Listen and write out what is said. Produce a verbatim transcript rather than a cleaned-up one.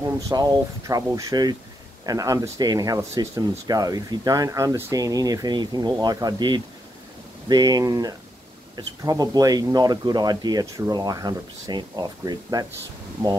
Solve, troubleshoot, and understand how the systems go. If you don't understand any of anything like I did, then it's probably not a good idea to rely one hundred percent off-grid. That's my